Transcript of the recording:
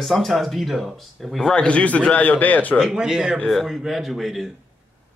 Sometimes B-dubs. Right, because you used to drive your dad truck. We went there before you graduated.